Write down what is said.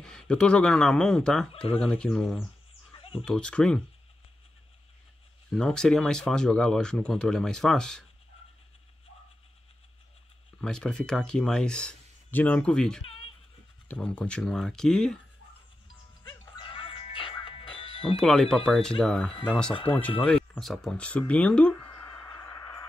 Eu tô jogando na mão, tá? Tô jogando aqui no touchscreen. Não que seria mais fácil jogar, lógico, no controle é mais fácil. Mas para ficar aqui mais dinâmico o vídeo. Então vamos continuar aqui. Vamos pular ali para a parte da nossa ponte de uma vez. Nossa ponte subindo.